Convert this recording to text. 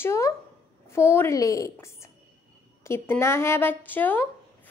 4 legs. कितना है बच्चों?